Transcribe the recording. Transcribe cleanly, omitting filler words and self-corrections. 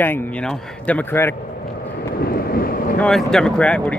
Gang, you know, Democratic. No, it's Democrat. What do you